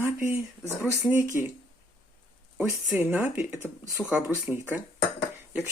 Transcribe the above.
Напій з брусники. Ось цей напій, це суха брусника.